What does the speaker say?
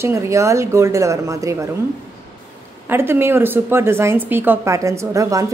Real கோல்டில் வர மாதிரி வரும். அடுத்துமே ஒரு super designs peacock பேட்டர்ன்ஸோட.